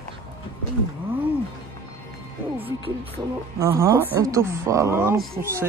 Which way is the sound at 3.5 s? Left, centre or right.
Centre.